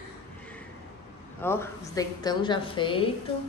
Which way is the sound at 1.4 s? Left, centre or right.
Centre.